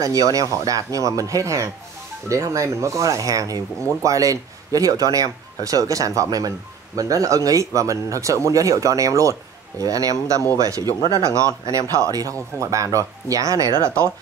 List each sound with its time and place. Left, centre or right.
0.0 s speech: right